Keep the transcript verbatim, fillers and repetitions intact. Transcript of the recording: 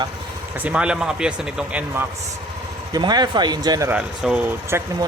Kasi mahal ang mga pyesa nitong N MAX. Yung mga F I in general. So, check nyo muna.